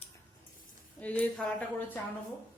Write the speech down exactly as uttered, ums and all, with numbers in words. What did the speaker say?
এই যে থালাটা করে চা নেবো।